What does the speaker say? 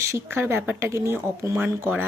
শিক্ষার ব্যাপারটাকে নিয়ে অপমান করা।